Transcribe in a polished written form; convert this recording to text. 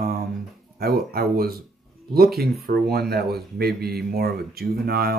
I was looking for one that was maybe more of a juvenile.